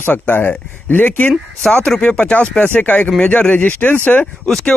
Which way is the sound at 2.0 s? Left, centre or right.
Left.